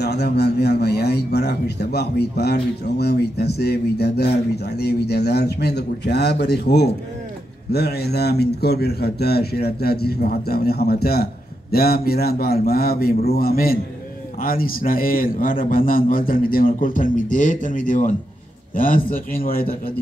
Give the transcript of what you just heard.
לעולם לעלמי עלמיא, יתברך וישתבח ויתפאר ויתרומם ויתנשא ויתהדר ויתעלה ויתהלל שמיה דקודשא בריך הוא. לעילא מן כל ברכתה, שירתה, תשבחתה ונחמתה, דאמירן בעלמא ואמרו אמן. על ישראל ועל רבנן ועל תלמידיהם ועל כל תלמידי תלמידיהון. דאסתכין ועל.